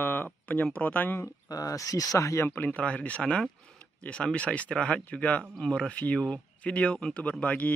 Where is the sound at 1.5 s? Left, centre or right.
Left.